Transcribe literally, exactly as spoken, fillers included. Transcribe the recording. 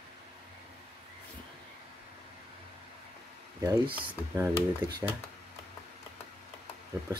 Guys, dito na detect siya. Refresh.